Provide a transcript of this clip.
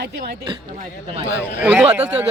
माहिती माहिती. तू आताच.